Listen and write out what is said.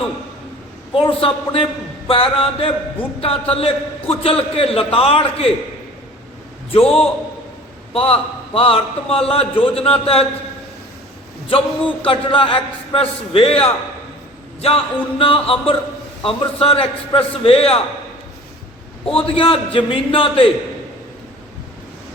پولیس اپنے پیراں دے بوٹاں تھلے کچل کے، لتاڑ کے، جو بھارت مالا یوجنا تحت جموں کٹڑا ایکسپریس وے آ جاں اونا امرتسر ایکسپریس وے آ، اوہدیاں زمیناں تے۔